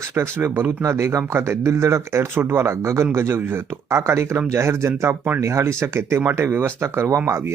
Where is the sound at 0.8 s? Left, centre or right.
Right.